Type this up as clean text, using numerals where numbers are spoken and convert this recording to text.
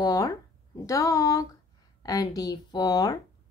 For dog. And D for